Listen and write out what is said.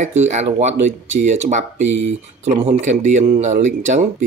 គឺអនុវត្តដូចជាច្បាប់ពីក្រុមហ៊ុន Cambodian League អញ្ចឹង។